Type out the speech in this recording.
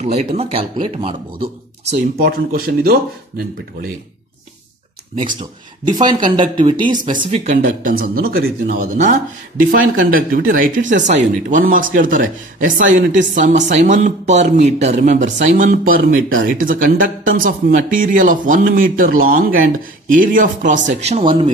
Light ಅನ್ನು calculate ಮಾಡಬಹುದು. So important question ಇದು, ನೆನ್ಪಿಟ್ಕೊಳ್ಳಿ. Next, define conductivity, specific conductance ಅಂತ ಕರಿತೀವಿ ನಾವು ಅದನ್ನ. Define conductivity, write its SI unit. 1 marks ಕೇಳ್ತಾರೆ. SI unit is siemens per meter. Remember, siemens per meter. It is a conductance of material of 1 meter long and area of cross section 1 meter.